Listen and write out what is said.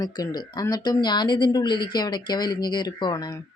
നിൽക്കുന്നുണ്ട്. എന്നിട്ടും ഞാനിതിന്റെ ഉള്ളിലേക്ക് എവിടേക്കാണ് വലിഞ്ഞു കയറി പോണേ?